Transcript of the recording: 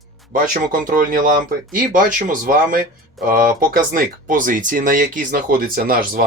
Бачимо контрольні лампи і бачимо з вами показник позиції, на якій знаходиться наш з вами.